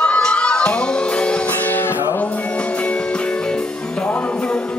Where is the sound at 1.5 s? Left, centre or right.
Left.